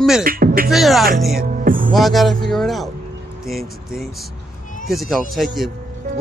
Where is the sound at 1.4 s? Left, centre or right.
Right.